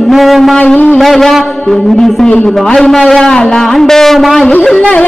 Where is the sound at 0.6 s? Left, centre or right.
Left.